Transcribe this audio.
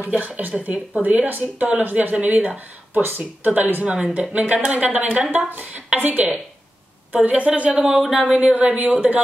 Maquillaje, es decir, ¿podría ir así todos los días de mi vida? Pues sí, totalísimamente. Me encanta, me encanta, me encanta. Así que podría haceros ya como una mini review de cada